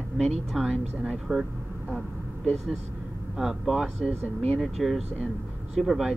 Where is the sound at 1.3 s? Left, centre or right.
Right.